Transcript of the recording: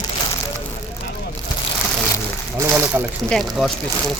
ভালো ভালো কালেকশন। দেখো। 10 পিস করে।